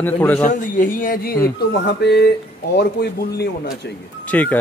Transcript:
थोड़ा सा यही है जी। एक तो वहाँ पे और कोई बुल नहीं होना चाहिए, ठीक है।